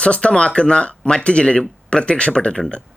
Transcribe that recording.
അസ്വസ്ഥമാക്കുന്ന മറ്റു ചിലരും പ്രത്യക്ഷപ്പെട്ടിട്ടുണ്ട്.